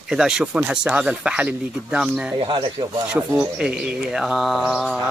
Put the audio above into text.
إذا تشوفون هسه هذا الفحل اللي قدامنا. اي هذا شوفوا. شوفوا. اي.